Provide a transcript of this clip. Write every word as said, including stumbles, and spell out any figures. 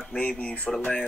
Maybe for the last.